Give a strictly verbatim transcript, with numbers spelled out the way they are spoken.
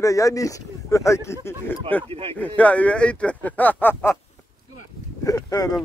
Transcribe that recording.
Nee, jij niet. Ja, je eten.